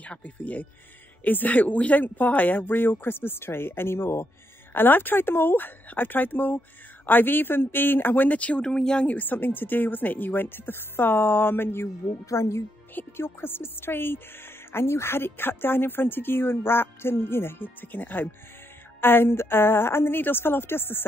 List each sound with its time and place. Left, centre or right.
0.0 s speech: left
9.0 s speech: left